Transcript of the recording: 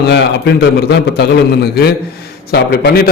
அப்படின்ற மாதிரி தான் இப்போ தகவல் வந்து. ஸோ அப்படி பண்ணிட்டா.